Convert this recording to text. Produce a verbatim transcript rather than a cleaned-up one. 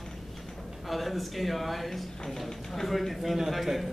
Uh, they have to scan your eyes before you can feed the tiger.